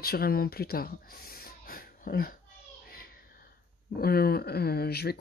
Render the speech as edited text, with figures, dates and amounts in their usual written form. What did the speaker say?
Naturellement plus tard. Voilà. Je vais.